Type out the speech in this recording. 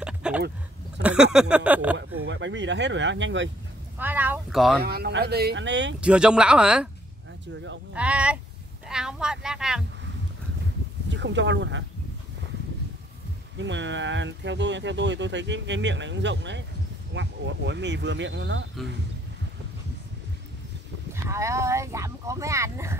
Ôi, sao nó ổ bánh mì đã hết rồi hả? Nhanh vậy. Có đâu. Còn. Ăn không hết đi. Ăn đi. Chưa cho ông lão hả? À, chưa cho ông. Ê, ăn không hết lát ăn. Chứ không cho luôn hả? Nhưng mà theo tôi thấy cái miệng này cũng rộng đấy. Ủa mì vừa miệng luôn đó. Ừ. Trời ơi, gặm của mấy anh.